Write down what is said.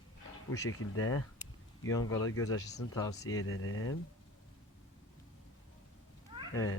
Bu şekilde yongalı göz aşısını tavsiye ederim. Evet.